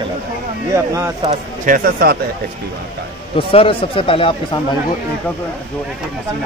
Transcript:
ये अपना 6 से 7 HP का है। तो सर सबसे पहले आप किसान भाई को एक एक मशीन।